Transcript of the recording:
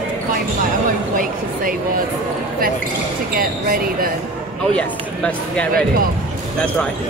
Can't even, like, I'm not even awake to say words. Best to get ready then. Oh yes, best to get ready. That's right.